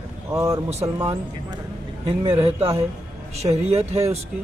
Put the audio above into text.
और मुसलमान हिंद में रहता है, शहरियत है उसकी।